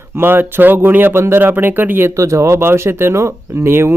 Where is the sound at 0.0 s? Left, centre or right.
Right.